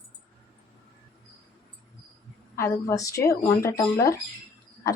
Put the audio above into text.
அதுக்கு first 1.5 tumbler.